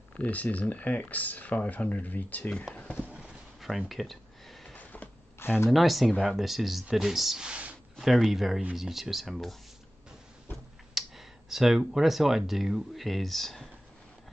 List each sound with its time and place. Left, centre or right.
0.2 s speech: left
3.2 s a sound: centre
4.7 s power windows: left
5.4 s speech: left
5.7 s speech: centre
7.4 s speech: centre
8.0 s speech: centre
11.0 s speech: centre